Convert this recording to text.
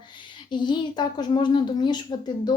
Її також можна домішувати до